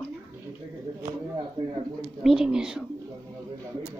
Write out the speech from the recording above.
Miren eso.